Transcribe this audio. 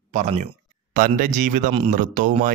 പറഞ്ഞു. തന്റെ ജീവിതം നൃത്തവുമായി.